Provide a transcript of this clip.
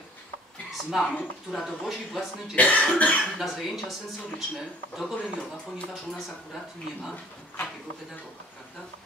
Z mamą, która dowozi własne dziecko na zajęcia sensoryczne do Goleniowa, ponieważ u nas akurat nie ma takiego pedagoga, prawda?